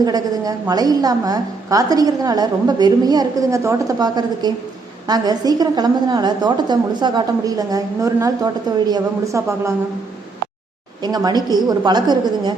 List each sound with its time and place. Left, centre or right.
0.0 s a woman's voice: centre
11.0 s a woman's voice: centre